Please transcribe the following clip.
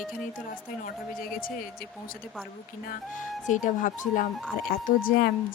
এখানেই তো রাস্তায় 9টা বেজে গেছে, যে পৌঁছাতে পারবো কি না সেইটা ভাবছিলাম। আর এত জ্যাম।